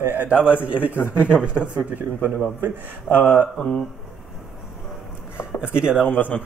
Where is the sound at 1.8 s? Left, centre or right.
Right.